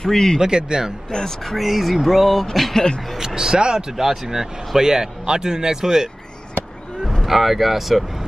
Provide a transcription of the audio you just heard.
Free. Look at them. That's crazy, bro. Shout out to Doxy, man. But yeah, on to the next clip. All right, guys, so